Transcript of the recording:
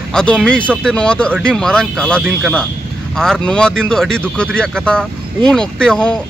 ᱟᱫᱚ ᱢᱤᱫ ᱦᱤᱥᱟᱹᱵ ᱛᱮ ᱱᱚᱣᱟ ᱫᱚ ᱟᱹᱰᱤ ᱢᱟᱨᱟᱝ ᱠᱟᱞᱟ ᱫᱤᱱ ᱠᱟᱱᱟ᱾ ᱟᱨ ᱱᱚᱣᱟ ᱫᱤᱱ ᱫᱚ ᱟᱹᱰᱤ ᱫᱩᱠᱷᱟᱹᱛ ᱨᱮᱭᱟᱜ ᱠᱟᱛᱷᱟ᱾ ᱩᱱ ᱚᱠᱛᱮ ᱦᱚᱸ।